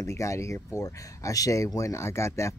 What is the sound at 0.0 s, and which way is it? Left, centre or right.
Speech, left.